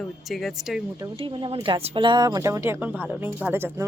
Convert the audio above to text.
উচ্ছে গাছটা ওই মোটামুটি, মানে আমার গাছপালা মোটামুটি এখন ভালো নেই, ভালো যত্ন।